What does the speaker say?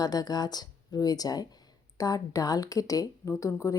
গাঁদা গাছ রয়ে যায়, তার ডাল কেটে নতুন করে।